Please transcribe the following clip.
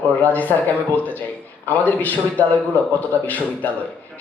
রাজি স্যারকে আমি বলতে চাই, আমাদের বিশ্ববিদ্যালয়গুলো কতটা বিশ্ববিদ্যালয়?